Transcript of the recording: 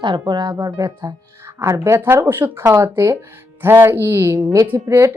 তারপরে আবার ব্যথা। আর ব্যথার ওষুধ খাওয়াতে মেথিপ্রেড।